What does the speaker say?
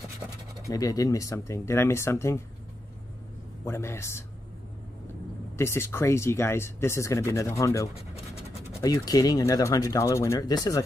Maybe I did miss something. Did I miss something? What a mess. This is crazy, guys. This is going to be another hundo. Are you kidding? Another $100 winner? This is like